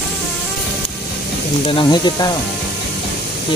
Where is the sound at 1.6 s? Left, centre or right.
Left.